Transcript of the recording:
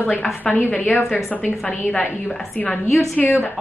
Like a funny video, if there's something funny that you've seen on YouTube.